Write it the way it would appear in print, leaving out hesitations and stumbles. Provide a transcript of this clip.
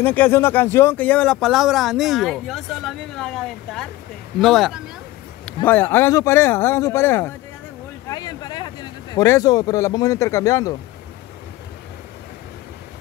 Tienen que hacer una canción que lleve la palabra anillo. Ay, Dios, solo a mí me van a aventar. No vaya. Vaya, hagan sus parejas, hagan sus parejas. Ay, en pareja tiene que ser. Por eso, pero las vamos a ir intercambiando.